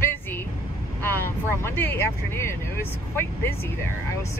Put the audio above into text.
Busy for a Monday afternoon. It was quite busy there. I was